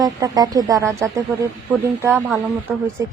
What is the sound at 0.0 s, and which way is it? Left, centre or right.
Speech, centre.